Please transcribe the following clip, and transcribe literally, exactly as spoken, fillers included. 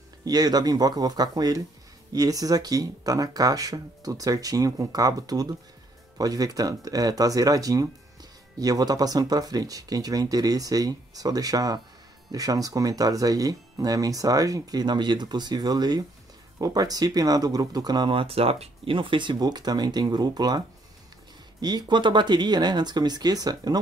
E aí o da Bimboca eu vou ficar com ele. E esses aqui, tá na caixa, tudo certinho, com cabo, tudo. Pode ver que tá, é, tá zeradinho. E eu vou tá passando pra frente. Quem tiver interesse aí, só deixar, deixar nos comentários aí, né, a mensagem, que na medida do possível eu leio. Ou participem lá do grupo do canal no WhatsApp. E no Facebook também tem grupo lá. E quanto à bateria, né, antes que eu me esqueça, eu não